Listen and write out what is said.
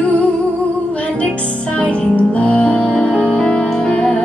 And exciting life.